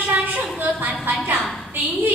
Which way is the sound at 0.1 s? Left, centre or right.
Right.